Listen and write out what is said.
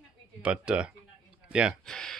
But yeah.